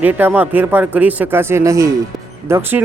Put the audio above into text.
ડેટામાં ફેરફાર કરી શકાશે નહીં. દક્ષિણ.